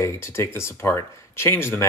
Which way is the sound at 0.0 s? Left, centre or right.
Left.